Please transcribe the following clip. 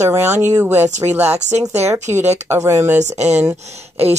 Surround you with relaxing therapeutic aromas in a